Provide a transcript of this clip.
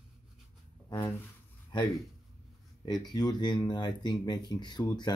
and heavy. It's used in, I think, making suits.